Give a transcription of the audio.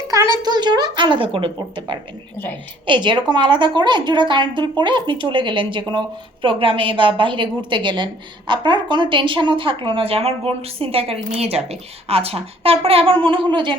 কানের দুল জোড়া আলাদা করে পরতে পারবেন। রাইট। এই যে এরকম আলাদা করে এক জোড়া কানের দুল পরে আপনি চলে গেলেন যে কোনো প্রোগ্রামে বা বাইরে ঘুরতে গেলেন, আপনার কোনো টেনশনও থাকলো না যে আমার গোল্ড ছিনতাইকারী নিয়ে যাবে। আচ্ছা, তারপরে আবার মনে হলো যে।